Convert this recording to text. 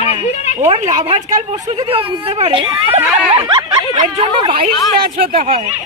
ওর লাভ আজকাল পরশু যদি ও বুঝতে পারে, হ্যাঁ, এর জন্য 22 ম্যাচ হতে হয়।